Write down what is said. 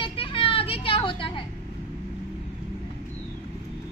देखते हैं आगे क्या होता है।